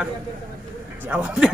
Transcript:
Jawab.